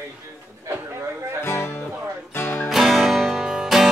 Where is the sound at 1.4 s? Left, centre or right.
Left.